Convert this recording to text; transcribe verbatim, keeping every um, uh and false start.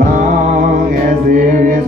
Long as there is.